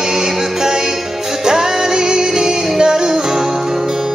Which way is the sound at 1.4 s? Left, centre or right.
Centre.